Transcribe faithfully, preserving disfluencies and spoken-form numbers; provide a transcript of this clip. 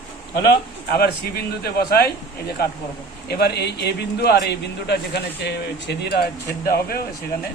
হলো। আবার সি বিন্দুতে বসাই, এই যে কাট করব। এবার এই এ বিন্দু আর এই বিন্দুটা যেখানে ছেদিরা ছেদটা হবে সেখানে।